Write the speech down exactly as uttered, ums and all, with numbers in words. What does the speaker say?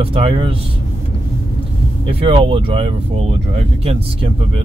Of tires, if you're all-wheel drive or four-wheel drive, you can skimp a bit.